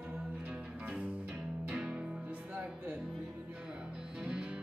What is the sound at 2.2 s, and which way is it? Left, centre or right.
Music, right.